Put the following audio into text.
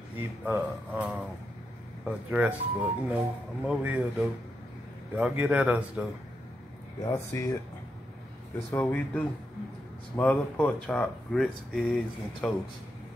Her dress, but you know, I'm over here though. Y'all get at us though. Y'all see it. This what we do. Smothered pork chop, grits, eggs, and toast.